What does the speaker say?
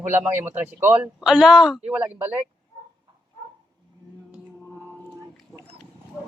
Hulam ang imo tricycle. Ala. Di wala ginbalik.